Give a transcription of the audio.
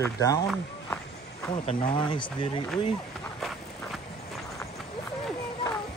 Down. Oh, naka nice diri uy.